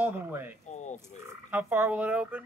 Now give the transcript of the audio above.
All the way. All the way open. How far will it open?